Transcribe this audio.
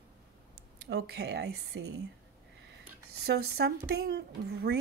Okay, I see. So something